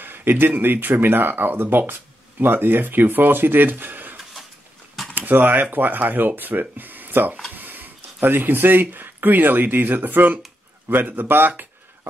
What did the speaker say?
It didn't need trimming out of the box like the FQ40 did. So I have quite high hopes for it. So, as you can see, green LEDs at the front, red at the back.